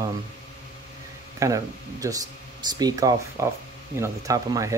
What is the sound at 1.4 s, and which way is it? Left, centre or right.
Speech, centre.